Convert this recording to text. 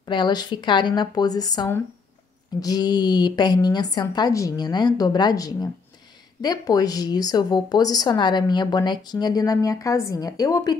Para elas ficarem na posição de perninha sentadinha, né? Dobradinha. Depois disso, eu vou posicionar a minha bonequinha ali na minha casinha. Eu optei